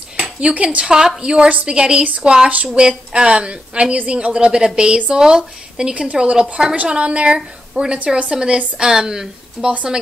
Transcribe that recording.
You can top your spaghetti squash with, I'm using a little bit of basil. Then you can throw a little Parmesan on there. We're going to throw some of this balsamic.